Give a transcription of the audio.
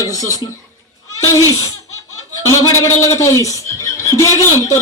করছিস না। তাহিস আমার ফাটা ফাটা লাগা থাকিস, দিয়ে গেলাম তোর।